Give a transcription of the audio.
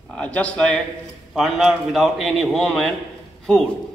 Just like foreigner without any home and food.